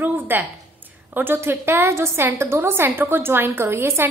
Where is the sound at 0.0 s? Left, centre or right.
Right.